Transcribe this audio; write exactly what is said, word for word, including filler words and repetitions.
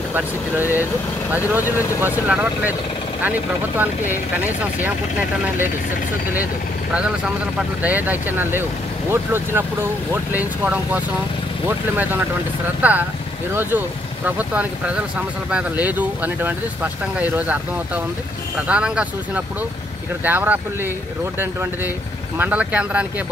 పరిస్థితి లేదు. పది రోజుల నుంచి బస్సులు నడవట్లేదు. కానీ ప్రభుత్వానికి కనీసం సీమ కుట్టినట్టనే లేదు, చిత్తశుద్ధి లేదు, ప్రజల సమస్యల పట్ల దయాదాక్షిణ్యాలు లేవు. ఓట్లు వచ్చినప్పుడు ఓట్లు వేయించుకోవడం కోసం ఓట్ల మీద ఉన్నటువంటి శ్రద్ధ ఈరోజు ప్రభుత్వానికి ప్రజల సమస్యల మీద లేదు అనేటువంటిది స్పష్టంగా ఈరోజు అర్థమవుతూ ఉంది. ప్రధానంగా చూసినప్పుడు ఇక్కడ దేవరాపల్లి రోడ్డు అనేటువంటిది మండల కేంద్రానికి.